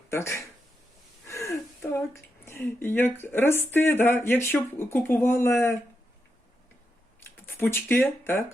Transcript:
Так. Так. Як росте, да? Якщо б купувала в пучки, так?